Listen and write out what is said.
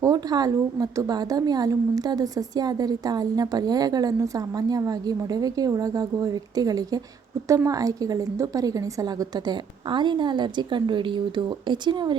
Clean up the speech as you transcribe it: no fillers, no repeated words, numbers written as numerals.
Vote ಹಾಲು ಮತ್ತು ಬಾದಾಮಿ ಹಾಲು ಮುಂತಾದ ಸಸ್ಯ ಆಧಾರಿತ ಹಾಲಿನ ಪರ್ಯಾಯಗಳನ್ನು ಸಾಮಾನ್ಯವಾಗಿ ಮೊಡವೆಗೆ ಒಳಗಾಗುವ ವ್ಯಕ್ತಿಗಳಿಗೆ ಉತ್ತಮ ಆಯ್ಕೆಗಳೆಂದು ಪರಿಗಣಿಸಲಾಗುತ್ತದೆ. ಹಾಲಿನ ಅಲರ್ಜಿ ಕಂಡುಹಿಡಿಯುವುದು. ಹೆಚ್ಚಿನವರಿಗೆ.